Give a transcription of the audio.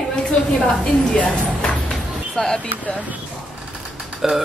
We're talking about India. It's like Ibiza.